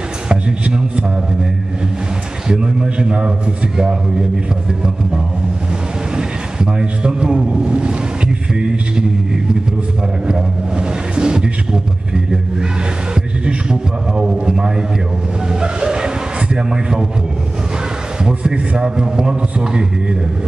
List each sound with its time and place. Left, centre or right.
0.3 s a man's voice: right
2.4 s a man's voice: centre
6.1 s a man's voice: centre
11.1 s music: right
13.1 s a sound: right
15.6 s vehicle: centre
18.2 s a man's voice: right